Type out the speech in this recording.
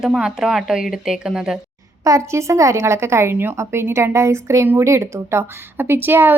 മാത്രമാട്ടോ എടുത്തേക്കുന്നത്. പർച്ചേസും കാര്യങ്ങളൊക്കെ കഴിഞ്ഞു. അപ്പോൾ ഇനി 2 ഐസ്ക്രീം കൂടി എടുത്തു കേട്ടോ. അപ്പോൾ ഇച്ചി ആ.